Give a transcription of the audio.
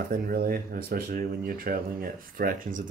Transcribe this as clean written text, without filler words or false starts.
Nothing really, especially when you're traveling at fractions of the